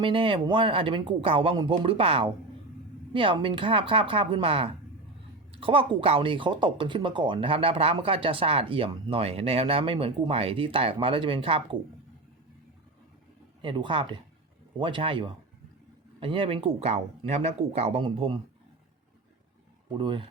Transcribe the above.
ไม่แน่ ผมว่าอาจจะเป็นกูเก่าบางขุนพรหมหรือเปล่า เนี่ยเป็นคาบคาบคาบขึ้นมา เขาว่ากูเก่านี่เขาตกกันขึ้นมาก่อนนะครับนะพระมันก็จะสะอาดเอี่ยมหน่อยนะครับนะไม่เหมือนกูใหม่ที่แตกมาแล้วจะเป็นคราบกุ เนี่ยดูคราบดิผมว่าใช่อยู่ อันนี้เป็นกูเก่านะครับนะกูเก่าบางขุนพรหม กูดู